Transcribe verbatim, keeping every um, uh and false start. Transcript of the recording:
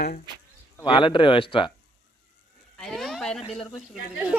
Voluntary extra. పైన dealer post.